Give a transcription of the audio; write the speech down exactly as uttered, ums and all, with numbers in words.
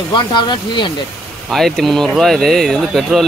One thousand three hundred. ஆயிரத்தி முந்நூறுரூவா இது. இது வந்து பெட்ரோல்.